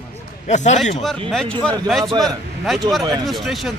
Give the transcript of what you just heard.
یا سردی منٛز۔ Mature administration.